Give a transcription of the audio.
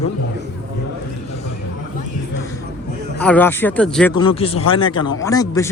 আর রাশিয়াতে যে কোনো কিছু হয় না কেন অনেক বেশি।